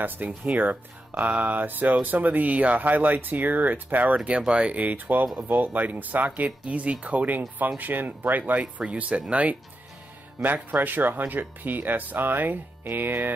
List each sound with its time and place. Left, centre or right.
0.0 s speech: right
1.1 s speech: right
4.4 s speech: right
4.8 s speech: right
6.6 s speech: right
10.4 s speech: right